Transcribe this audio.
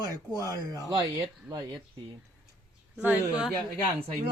100 กว่าแล้ว 101 101 ปี 100 กว่า ซื้อย่างใส่